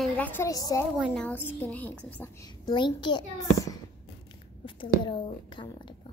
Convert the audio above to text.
And that's what I said when I was gonna hang some stuff. Blankets with the little.